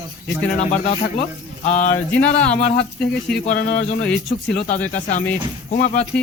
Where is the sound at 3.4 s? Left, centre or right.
Left.